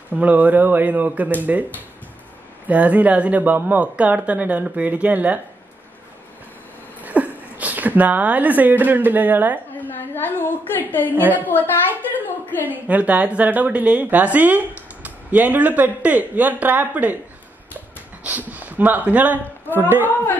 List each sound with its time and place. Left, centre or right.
0.1 s a woman's voice: right
2.7 s a woman's voice: centre
7.0 s speech: centre
9.8 s a woman's voice: left
11.1 s a woman's voice: right
12.6 s a woman's voice: right
18.5 s a woman's voice: right